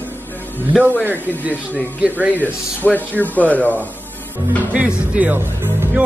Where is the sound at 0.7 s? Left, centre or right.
Centre.